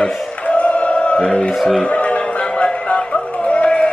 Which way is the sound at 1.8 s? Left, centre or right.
Left.